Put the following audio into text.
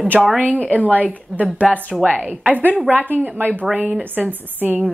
Jarring in like the best way. I've been racking my brain since seeing